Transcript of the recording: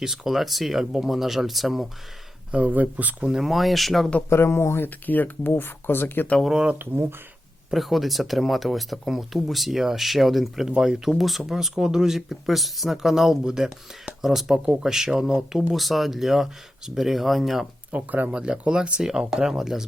Із колекції. Альбому, на жаль, в цьому випуску немає "Шлях до перемоги", такий як був "Козаки та Аврора", тому приходиться тримати ось в такому тубусі. Я ще один придбаю тубус, обов'язково, друзі, підписуйтесь на канал, буде розпаковка ще одного тубуса для зберігання окремо для колекції, а окремо для